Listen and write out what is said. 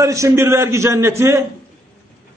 İçin bir vergi cenneti.